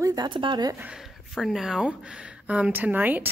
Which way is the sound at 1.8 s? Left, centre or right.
Centre.